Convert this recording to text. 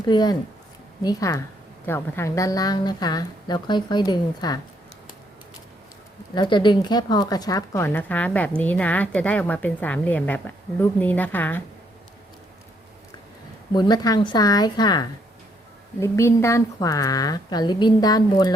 เพื่อนๆนี่ค่ะ จะออกมาทางด้านล่างนะคะ แล้วค่อยๆดึงค่ะ เราจะดึงแค่พอกระชับก่อนนะคะ แบบนี้นะ จะได้ออกมาเป็นสามเหลี่ยมแบบรูปนี้นะคะ หมุนมาทางซ้ายค่ะ ริบบิ้นด้านขวากับริบบิ้นด้านบน